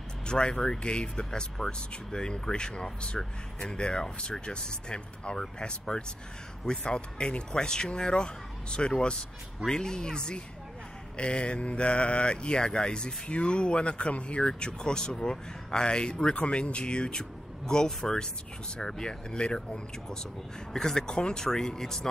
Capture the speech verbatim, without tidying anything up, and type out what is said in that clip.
Driver gave the passports to the immigration officer, and the officer just stamped our passports without any question at all. So it was really easy. And uh, yeah, guys, if you wanna come here to Kosovo, I recommend you to go first to Serbia and later on to Kosovo, because the country, it's not.